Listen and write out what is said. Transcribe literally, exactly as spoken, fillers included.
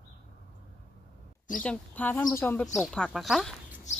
หนูจะพาท่านผู้ชมไปปลูกผักเหรอคะ?